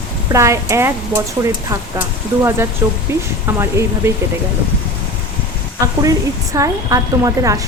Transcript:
প্রায় এক বছরের ধাক্কা 2024 আমার এইভাবেই কেটে গেল। ঠাকুরের ইচ্ছায় আর তোমাদের।